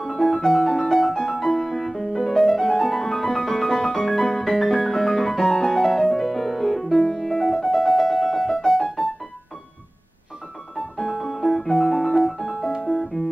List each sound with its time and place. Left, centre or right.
0.0 s music: centre
11.0 s piano: centre
12.8 s music: centre